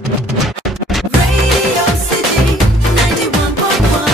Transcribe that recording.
Radio City 91.1.